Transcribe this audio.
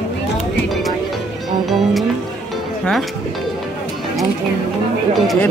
হ্যাঁ।